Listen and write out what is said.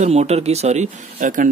Motor की sorry.